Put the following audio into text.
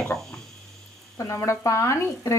നോക്കാം. അപ്പം നമ്മുടെ പാനി.